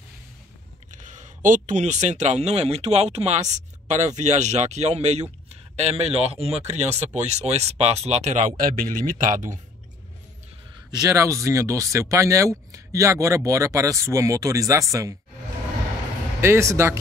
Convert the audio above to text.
O túnel central não é muito alto, mas para viajar aqui ao meio é melhor uma criança, pois o espaço lateral é bem limitado. Geralzinho do seu painel, e agora bora para sua motorização. Esse daqui